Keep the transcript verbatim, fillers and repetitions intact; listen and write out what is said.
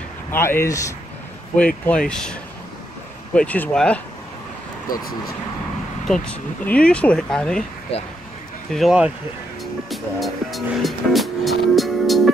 At his workplace, which is where? Dodson's. Dodson's. You used to work there, didn't you? Yeah. Did you like it? Yeah.